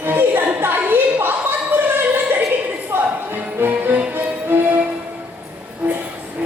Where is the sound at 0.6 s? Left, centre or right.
Right.